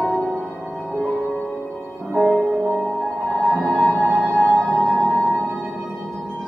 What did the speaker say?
(no speech)